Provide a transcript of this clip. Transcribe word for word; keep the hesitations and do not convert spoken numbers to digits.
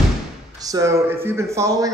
So if you've been following